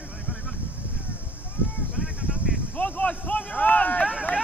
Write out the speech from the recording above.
Come on, guys, time your run!